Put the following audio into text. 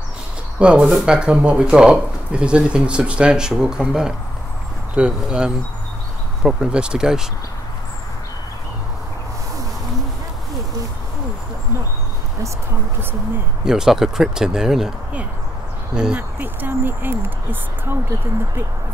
Well, we'll look back on what we got. If there's anything substantial, we'll come back. Do a proper investigation. Yeah, I mean, that bit is cold, but not as cold as in there. Yeah, it's like a crypt in there, isn't it? Yeah. And that bit down the end is colder than the bit.